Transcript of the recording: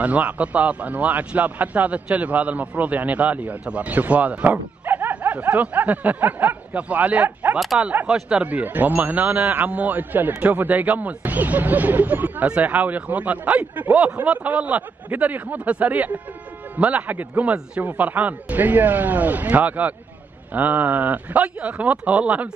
أنواع قطط، أنواع كلاب، حتى هذا الكلب هذا المفروض يعني غالي يعتبر. شوفوا هذا، شفتوا؟ كفو عليك بطل، خوش تربيه. واما هنا عمو الكلب، شوفوا دا يقمز هسه يحاول يخمطها. اي اوه خمطها والله، قدر يخمطها سريع، ما لحقت، قمز. شوفوا فرحان. هاك هاك. اي خمطها والله.